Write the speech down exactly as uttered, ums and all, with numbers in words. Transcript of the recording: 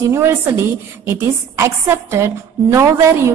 Universally it is accepted. Nowhere you.